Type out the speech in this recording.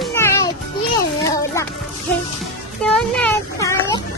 奶牛奶，牛奶糖。